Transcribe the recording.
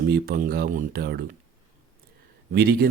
సమీపంగా ఉంటాడు. విరిగిన.